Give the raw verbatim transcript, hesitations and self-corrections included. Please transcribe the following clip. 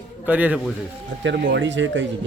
કરીએ છીએ કોશિશ. અત્યારે બોડી છે એ કઈ જગ્યાએ?